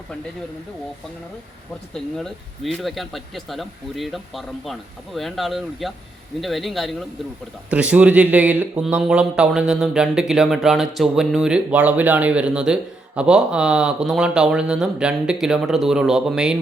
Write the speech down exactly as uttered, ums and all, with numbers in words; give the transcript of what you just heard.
Frontage വരുന്നുണ്ട്. Open കിണർ, കുറച്ച് തെങ്ങുകൾ, വീട് വെക്കാൻ പറ്റിയ സ്ഥലം, പുരയിടം, പറമ്പാണ്. അപ്പോൾ വേണ്ട ആളുകൾ വിളിക്കുക. ഇതിന്റെ വിലയും കാര്യങ്ങളും ഇതിൽ ഉൾപ്പെടുത്താം. തൃശ്ശൂർ ജില്ലയിൽ കുന്നംകുളം ടൗണിൽ നിന്നും രണ്ട് കിലോമീറ്ററാണ്. ചൊവ്വന്നൂർ വളവിലാണ് ഈ വരുന്നത്. അപ്പോൾ കുന്നംകുളം ടൗണിൽ നിന്നും രണ്ട് കിലോമീറ്റർ ദൂരമുള്ളൂ. അപ്പോൾ മെയിൻ.